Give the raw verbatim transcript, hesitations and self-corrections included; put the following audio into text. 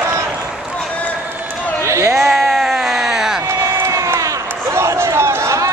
Yeah!